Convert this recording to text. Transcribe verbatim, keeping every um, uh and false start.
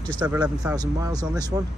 Just over eleven thousand miles on this one.